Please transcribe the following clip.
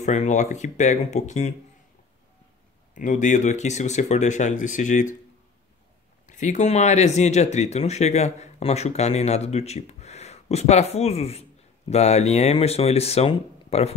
Framelock aqui pega um pouquinho no dedo aqui, se você for deixar ele desse jeito. Fica uma areazinha de atrito, não chega a machucar nem nada do tipo. Os parafusos da linha Emerson, eles são parafusos.